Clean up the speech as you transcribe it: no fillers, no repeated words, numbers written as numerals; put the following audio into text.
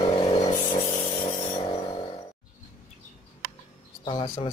Setelah selesai.